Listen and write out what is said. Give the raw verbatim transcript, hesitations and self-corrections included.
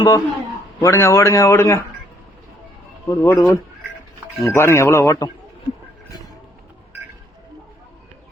போ, ஓடுங்க ஓடுங்க ஓடுங்க, ஓடு ஓடு ஓடு. இங்க பாருங்க எவ்வளோ ஓட்டம்.